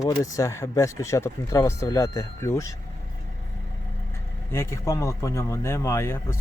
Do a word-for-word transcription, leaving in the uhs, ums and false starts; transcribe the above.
Заводиться без ключа, тобто не треба вставляти ключ. Ніяких помилок по ньому немає.